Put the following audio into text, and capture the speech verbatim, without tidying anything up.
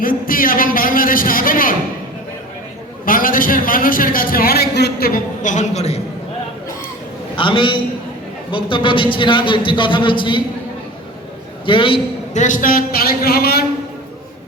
মুক্তি এবং বাংলাদেশে আগমন বাংলাদেশের মানুষের কাছে অনেক গুরুত্ব বহন করে। আমি বক্তব্য দিচ্ছি না, দু একটি কথা বলছি যে এই দেশটা তারেক রহমান।